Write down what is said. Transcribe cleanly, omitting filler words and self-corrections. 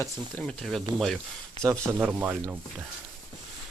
Сантиметрів, я думаю, це все нормально буде.